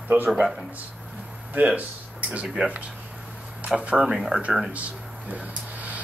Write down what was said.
Those are weapons. This is a gift, affirming our journeys. Yeah.